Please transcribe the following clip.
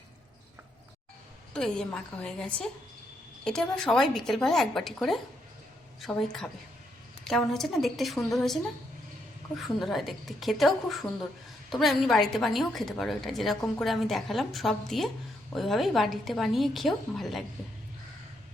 তো এই যে মাখা হয়ে গেছে। এটা আবার সবাই বিকেলবেলা এক বাটি করে সবাই খাবে। কেমন হয়েছে না দেখতে? সুন্দর হয়েছে না? খুব সুন্দর হয় দেখতে, খেতেও খুব সুন্দর। তোমরা এমনি বাড়িতে বানিয়েও খেতে পারো এটা, যেরকম করে আমি দেখালাম সব দিয়ে ওইভাবেই বাড়িতে বানিয়ে খেয়েও ভালো লাগবে।